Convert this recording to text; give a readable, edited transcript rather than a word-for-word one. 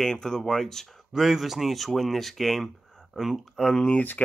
Game for the Whites. Rovers need to win this game and need to get.